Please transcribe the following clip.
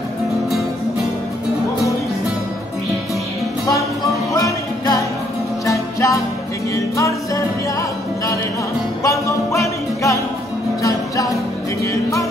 Como dice, cuando Juanica, cha, cha, en el mar se la arena. Cuando Juanica, cha, cha, en el mar.